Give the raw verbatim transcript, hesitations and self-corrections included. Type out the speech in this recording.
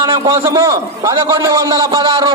కోసము పదకొండు వందల పదహారు.